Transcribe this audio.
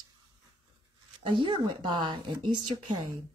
A year went by and Easter came.